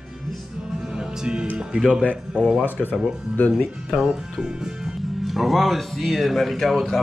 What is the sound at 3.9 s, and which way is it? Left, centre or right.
Speech, centre.